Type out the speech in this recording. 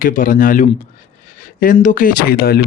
പറഞ്ഞാലും എന്തൊക്കെ ചെയ്താലും.